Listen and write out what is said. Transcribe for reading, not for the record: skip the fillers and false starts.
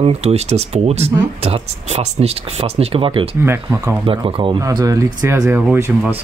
Durch das Boot, da hat fast nicht gewackelt. Merkt man kaum. Merkt man kaum. Also er liegt sehr, sehr ruhig im Wasser.